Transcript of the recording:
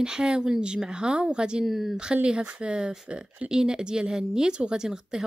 نحاول نجمعها وغادي نخليها في الإناء ديالها النيت، وغادي نغطيها.